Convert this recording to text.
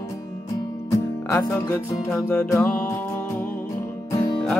I feel good sometimes I don't. I